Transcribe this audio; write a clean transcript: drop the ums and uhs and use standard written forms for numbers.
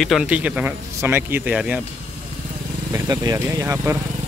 G20 के समय की तैयारियां, बेहतर तैयारियां यहाँ पर।